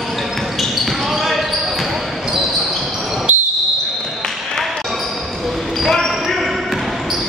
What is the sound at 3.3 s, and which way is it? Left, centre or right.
Basketball bounce, right.